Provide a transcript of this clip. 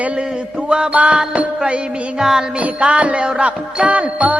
ลือทั่วบ้าน ใครมีงานมีการแล้วรับฉันไป